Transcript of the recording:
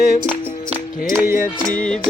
খেয়েছি।